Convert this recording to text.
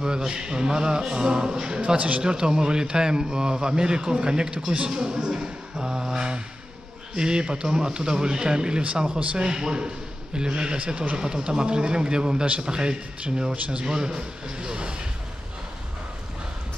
Умара. 24-го мы вылетаем в Америку, в Коннектикут. И потом оттуда вылетаем или в Сан-Хосе, или в Вегас. Это уже потом там определим, где будем дальше проходить тренировочные сборы.